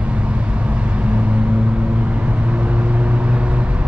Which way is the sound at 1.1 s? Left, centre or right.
Right.